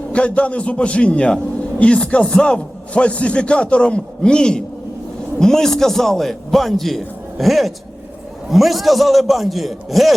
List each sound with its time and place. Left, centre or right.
0.1 s a man's voice: left; by 10.1 s centre